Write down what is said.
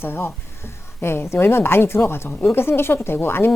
네, 그래서 열면 많이 들어가죠. 이렇게 생기셔도 되고 아니면.